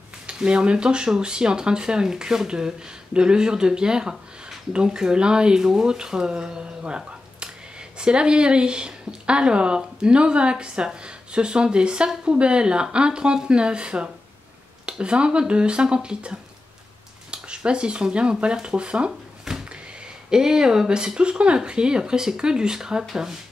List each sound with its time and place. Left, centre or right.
0.5 s speech: right
19.5 s a sound: centre
20.2 s speech: centre